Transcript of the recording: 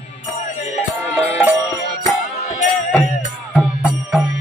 Hare Rama.